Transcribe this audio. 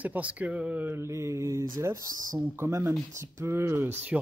C'est parce que les élèves sont quand même un petit peu sur.